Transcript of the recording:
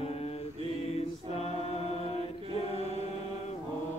Din sterke.